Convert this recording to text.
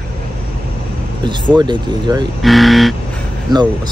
It's 4 decades, right? No.